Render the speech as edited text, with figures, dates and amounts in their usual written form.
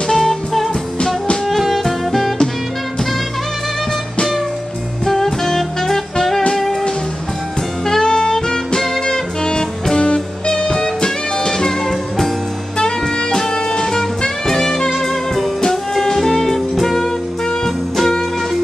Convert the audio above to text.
(no speech)